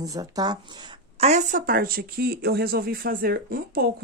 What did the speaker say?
Tá? Essa parte aqui, eu resolvi fazer um pouco.